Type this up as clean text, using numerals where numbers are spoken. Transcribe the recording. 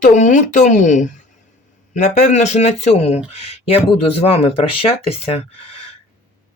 Тому, напевно, що на цьому я буду з вами прощатися.